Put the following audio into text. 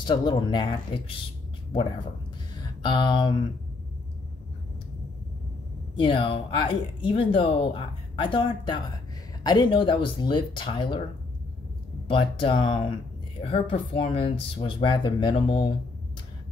A little gnat. It's whatever. You know, even though I thought that I didn't know that was Liv Tyler, but her performance was rather minimal.